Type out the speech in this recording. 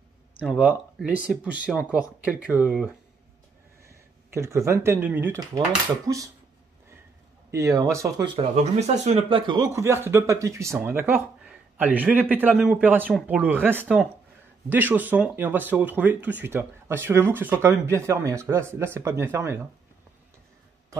Et on va laisser pousser encore quelques vingtaines de minutes. Il faut vraiment que ça pousse. Et on va se retrouver tout à l'heure. Donc je mets ça sur une plaque recouverte d'un papier cuisson, hein, d'accord? Allez, je vais répéter la même opération pour le restant des chaussons et on va se retrouver tout de suite, hein. Assurez-vous que ce soit quand même bien fermé, hein, parce que là, c'est pas bien fermé. Là.